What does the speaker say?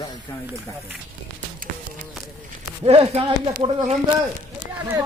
এ চাঙাইগুলা কোটে যাচ্ছেন রে?